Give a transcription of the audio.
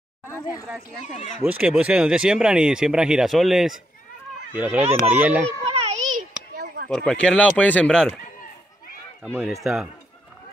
Busque, busque donde siembran y siembran girasoles, girasoles de Mariela. Por cualquier lado pueden sembrar. Estamos en esta.